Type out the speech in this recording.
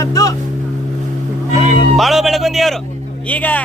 ಬಾಳು ಬೆಳಗುಂದಿಯವರು ಈಗ.